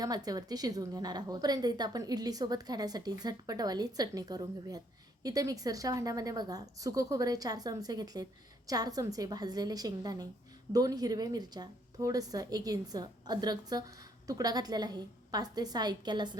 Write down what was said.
आचेवरती शिजवून घेणार आहोत. तोपर्यंत इथं आपण इडलीसोबत खाण्यासाठी झटपटवाली चटणी करून घेऊयात. इथे मिक्सरच्या भांड्यामध्ये बघा, सुकं खोबरे 4 चमचे घेतलेत, 4 चमचे भाजलेले शेंगदाणे, 2 हिरवे मिरच्या, थोडंसं 1 इंच अद्रकचं तुकडा घातलेला आहे, 5 ते 6 इतक्या लसणाच्या.